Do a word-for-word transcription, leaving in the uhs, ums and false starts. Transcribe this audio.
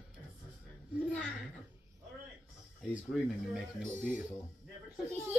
Nah. He's grooming me, making me look beautiful.